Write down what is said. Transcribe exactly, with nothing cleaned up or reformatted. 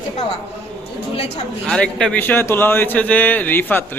পাওয়া জুলাই ছাব্বিশ। আরেকটা বিষয় তোলা হয়েছে যে রিফাত।